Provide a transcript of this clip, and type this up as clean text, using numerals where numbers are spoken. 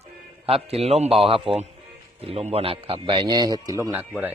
ครับกินล่มเบาครับผม กินล่มบ่หนักครับใบง่ายครับกินล่มหนักบ่ได้